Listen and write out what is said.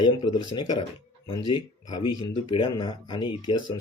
कायम प्रदर्शने करावे, म्हणजे भावी हिंदू पिढ्यांना आणि इतिहास.